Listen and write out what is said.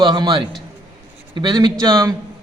ஆக மாறிட்டு. இப்போ எது மிச்சம்?